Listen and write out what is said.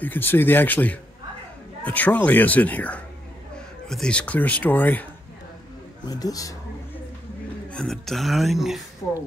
You can see the trolley is in here with these clerestory windows and the dining.